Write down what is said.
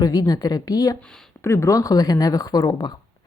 Супровідна терапія при бронхолегеневих хворобах.